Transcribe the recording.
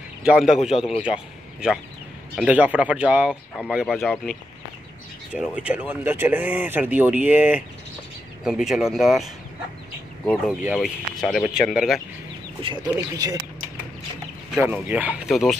जाओ अंदर घुस जाओ तुम लोग, जाओ जाओ अंदर जाओ, फटाफट जाओ अम्मा के पास जाओ अपनी। चलो भाई चलो अंदर चलें, सर्दी हो रही है, तुम भी चलो अंदर। गुड हो गया भाई, सारे बच्चे अंदर गए, कुछ है तो नहीं पीछे, डन हो गया। तो दोस्त।